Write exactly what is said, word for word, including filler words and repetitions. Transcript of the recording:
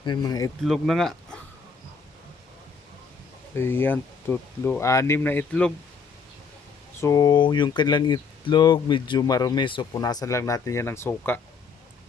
May mga itlog na nga. Ayan, tutlo, anim na itlog. So, yung kanilang itlog medyo marumi. So, punasan lang natin yan ng suka.